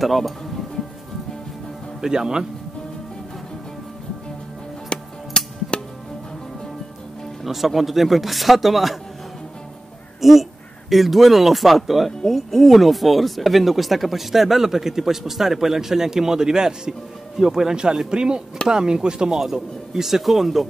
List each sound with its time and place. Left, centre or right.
0.0 s speech: centre
2.0 s speech: centre
4.8 s music: left
7.4 s speech: centre
10.2 s speech: centre; by 19.3 s right
19.3 s speech: centre